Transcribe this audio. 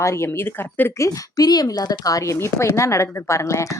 காரியம். இது கர்த்தருக்கு பிரியமில்லாத காரியம். இப்ப என்ன நடக்குதுன்னு பாருங்களேன்.